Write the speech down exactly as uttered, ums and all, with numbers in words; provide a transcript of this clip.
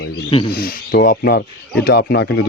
এগুলো। তো আপনার এটা আপনার কিন্তু।